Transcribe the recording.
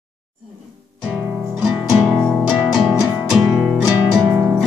(no speech)